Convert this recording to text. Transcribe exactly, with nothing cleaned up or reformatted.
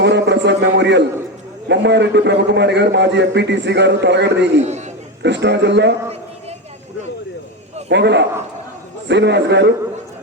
Sivaram Prasad memorial Mummareddy ప్రభుకుమారి గారు, మాజీ MPTC గారు, తలగడదీగి, కృష్ణా జిల్లా. మొగల శ్రీనివాస్ గారు.